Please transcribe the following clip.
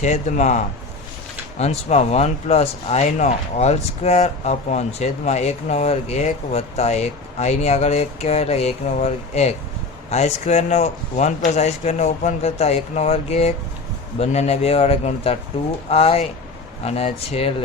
છેદમાં અંશમાં one plus આઈનો whole square upon છેદમાં એકનો વર્ગ એક વત્તા એક, આઈની આગળ એક કહેવાય એટલે એકનો વર્ગ એક. આઈ સ્ક્વેરનો, વન પ્લસ આઈ સ્ક્વેરનો ઓપન કરતાં એકનો વર્ગ એક, બંનેને બે વડે ગુણતા ટુ આઈ અને છેલ્લે.